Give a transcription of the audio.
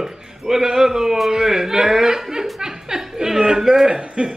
What the other one went? Nasty. It look nasty.